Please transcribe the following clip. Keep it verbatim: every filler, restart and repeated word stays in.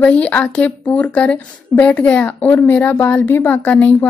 वही आंखें पूर कर बैठ गया और मेरा बाल भी बांका नहीं हुआ।